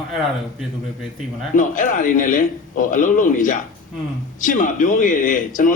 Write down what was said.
အဲ့ဒါတွေကိုပြည်သူတွေပဲသိမလဲ။ နော်အဲ့ဒါတွေနဲ့လည်းဟိုအလုံးလုံးနေကြ ရှေ့မှာပြောခဲ့တယ်ကျွန်တော်။